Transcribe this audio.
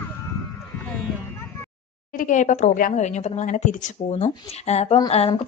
ആയപ്പോൾ പ്രോഗ്രാം കഴിഞ്ഞു. അപ്പോൾ നമ്മളങ്ങനെ തിരിച്ചു പോന്നു. അപ്പം നമുക്ക്.